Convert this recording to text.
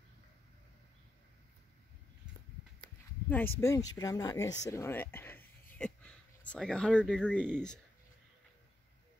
Nice bench, but I'm not going to sit on it. It's like 100 degrees.